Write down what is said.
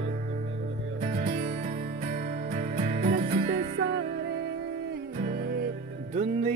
रस्ते सारे। दुनिया।